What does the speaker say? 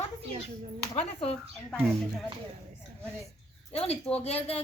এমনি তোকে।